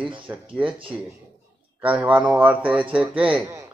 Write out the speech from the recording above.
શકીએ છીએ. કહેવાનો અર્થ એ છે કે